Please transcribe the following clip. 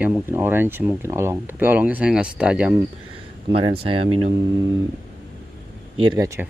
Ya mungkin orange, mungkin olong. Tapi olongnya saya nggak setajam kemarin saya minum Yirgacheffe.